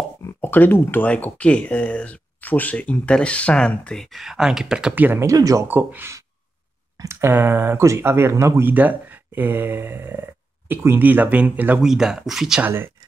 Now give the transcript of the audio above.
Ho creduto, ecco, che fosse interessante anche per capire meglio il gioco, così avere una guida, e quindi la guida ufficiale.